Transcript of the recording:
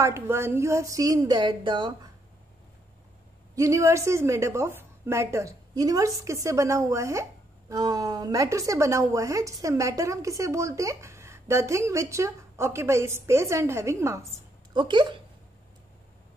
Part 1, you have seen that the universe is made up of matter. Universe किससे बना हुआ है? Matter से बना हुआ है। जिसे मैटर हम किसे बोलते हैं? The thing which occupy space and having mass. Okay.